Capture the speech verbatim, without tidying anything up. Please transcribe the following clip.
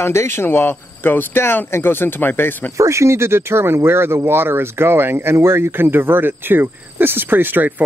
Foundation wall goes down and goes into my basement. First, you need to determine where the water is going and where you can divert it to. This is pretty straightforward.